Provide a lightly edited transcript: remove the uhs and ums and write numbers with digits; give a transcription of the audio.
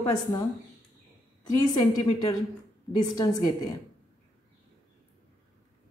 पासनं 3 centimetre distance घेते.